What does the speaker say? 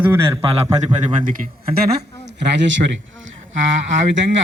చదువు నేర్పాలా 10 మందికి, అంతేనా రాజేశ్వరి? ఆ విధంగా.